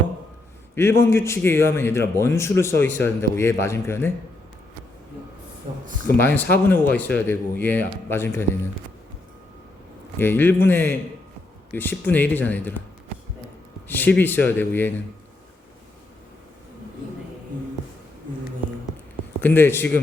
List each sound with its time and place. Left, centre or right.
0.8 s speech: centre
5.7 s speech: right
6.1 s speech: centre
10.2 s speech: centre
13.8 s speech: centre
19.4 s speech: centre